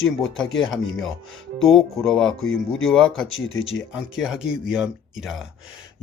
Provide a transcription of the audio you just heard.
못하게 함이며 또 고라와 그의 무리와 같이 되지 않게 하기 위함이라.